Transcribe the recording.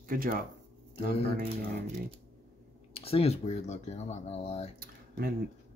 Good job. Not burning any energy. This thing is weird looking, I'm not gonna lie. I mean,